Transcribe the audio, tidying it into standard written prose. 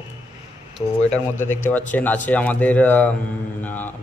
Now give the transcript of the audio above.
তো এটার মধ্যে দেখতে পাচ্ছেন আছে আমাদের।